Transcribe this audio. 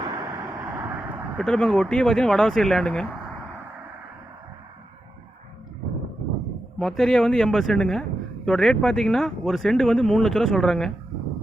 Petrol bunk ஒட்டியே பார்த்தீங்கன்னா வடவாசல் லேண்டுங்க. மொத்த ஏரியா வந்து 80 சென்ட்டுங்க. இதோட ரேட் பார்த்தீங்கன்னா ஒரு சென்ட் வந்து 3 லட்ச ரூபா சொல்கிறாங்க.